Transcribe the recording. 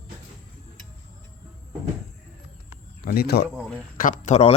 อันนี้ถอด ยกออกเลย ครับถอดออกแล้ว